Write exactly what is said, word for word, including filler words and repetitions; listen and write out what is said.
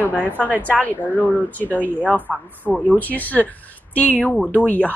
友们，放在家里的肉肉记得也要防腐，尤其是低于五度以后。